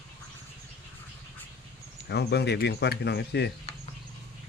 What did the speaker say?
เอาเบิ้งเด็กวิ่งก่อนพี่น้อง FC